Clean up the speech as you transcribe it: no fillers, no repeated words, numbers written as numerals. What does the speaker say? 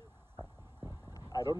I don't.